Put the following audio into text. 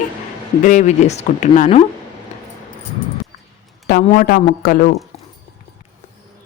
Gravy చేసుకుంటున్నాను. Tomato ముక్కలు.